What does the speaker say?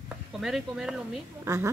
Comer y comer es lo mismo. Ajá.